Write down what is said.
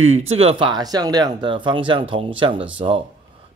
与这个法向量的方向同向的时候。